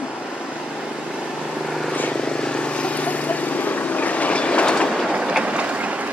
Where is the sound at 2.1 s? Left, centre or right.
Left.